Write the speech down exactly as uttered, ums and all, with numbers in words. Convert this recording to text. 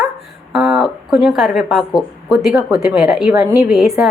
కొంచెం కరివేపాకు, కొద్దిగా కొత్తిమీర ఇవన్నీ వేసా.